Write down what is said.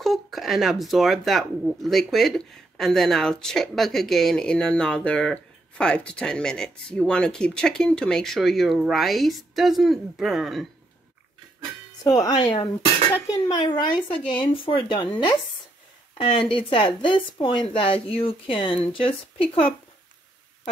cook and absorb that liquid, and then I'll check back again in another 5 to 10 minutes. You want to keep checking to make sure your rice doesn't burn. So I am checking my rice again for doneness, and it's at this point that you can just pick up a